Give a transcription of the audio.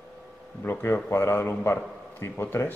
Bloqueo cuadrado lumbar tipo 3.